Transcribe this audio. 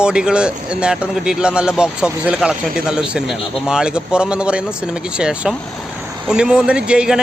കോടികൾ നേട്ടം കിട്ടിയിട്ടുള്ള നല്ല ബോക്സ് ഓഫീസിൽ കളക്ഷൻ കിട്ടിയ നല്ലൊരു സിനിമയാണ്. അപ്പോൾ മാളികപ്പുറം എന്ന് പറയുന്ന സിനിമയ്ക്ക് ശേഷം ഉണ്ണിമുകുന്ദന് ജയ്.